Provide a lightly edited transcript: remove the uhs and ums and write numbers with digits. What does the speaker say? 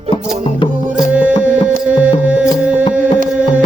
বন্ধুরে।